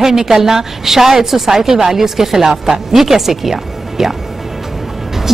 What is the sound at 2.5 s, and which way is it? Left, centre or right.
Speech, right.